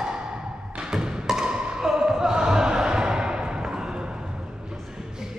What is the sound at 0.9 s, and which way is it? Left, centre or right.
Music, centre.